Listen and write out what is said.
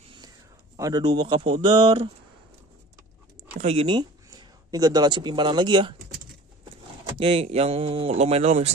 Ada dua cup holder kayak gini. Ini gak ada laci penyimpanan lagi ya. Ini yang lumayan dalam.